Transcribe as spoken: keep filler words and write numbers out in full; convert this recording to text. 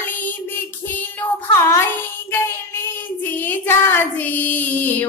देखी लो भाई गैले जीजा जी।